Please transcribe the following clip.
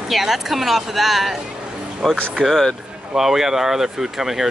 Yeah, that's coming off of that. Looks good. Well, we got our other food coming here.